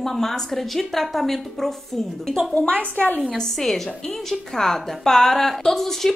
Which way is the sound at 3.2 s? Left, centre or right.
Centre.